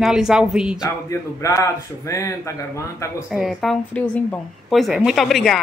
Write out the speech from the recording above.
Finalizar o vídeo. Tá um dia nublado, chovendo, tá garoando, tá gostoso. É, tá um friozinho bom. Pois é, muito obrigada.